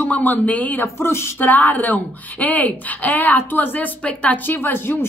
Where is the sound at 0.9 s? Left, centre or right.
Left.